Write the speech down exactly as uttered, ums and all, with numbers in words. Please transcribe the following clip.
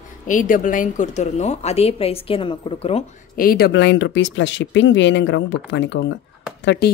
Eight double nine கொடுத்துருந்தோம். அதே ப்ரைஸ்க்கே நம்ம கொடுக்குறோம். Eight double nine rupees plus shipping. வேணுங்கிறவங்க புக் பண்ணிக்கோங்க. தேர்ட்டி.